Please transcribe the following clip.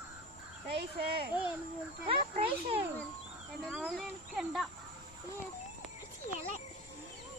Prize.